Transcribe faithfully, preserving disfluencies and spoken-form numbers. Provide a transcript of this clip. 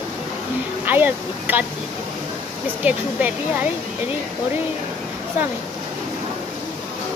აი ამ კატლეტი. ეს კეჩუპები არის ერთი, ორი, სამი.